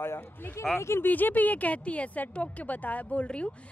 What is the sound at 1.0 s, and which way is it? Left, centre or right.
Speech, left.